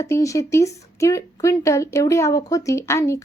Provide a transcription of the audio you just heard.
330 quintal एवढी आवक होती आणि.